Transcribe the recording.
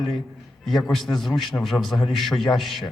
І якось незручно вже взагалі, що я ще.